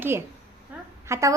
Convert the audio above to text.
की हातावर.